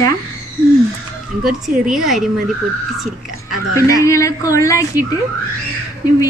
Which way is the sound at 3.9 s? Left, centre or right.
Centre.